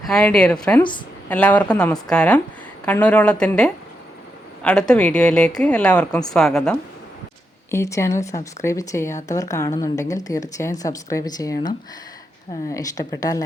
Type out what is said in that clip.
Hi dear friends, എല്ലാവർക്കും നമസ്കാരം. കണ്ണൂരോളത്തിന്റെ അടുത്ത വീഡിയോയിലേക്ക് എല്ലാവർക്കും സ്വാഗതം. ഈ ചാനൽ സബ്സ്ക്രൈബ് ചെയ്യാത്തവർ കാണുന്നുണ്ടെങ്കിൽ തീർച്ചയായും സബ്സ്ക്രൈബ് ചെയ്യണം. ഇഷ്ടപ്പെട്ടാൽ.